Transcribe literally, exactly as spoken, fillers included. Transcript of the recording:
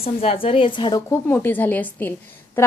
समजा जर हे झाडं खूप मोठी झाली असतील तर.